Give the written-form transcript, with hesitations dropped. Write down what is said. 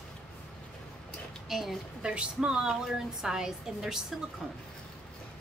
And they're smaller in size and they're silicone.